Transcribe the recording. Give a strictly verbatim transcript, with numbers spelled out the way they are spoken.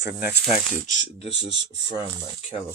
For the next package, this is from California.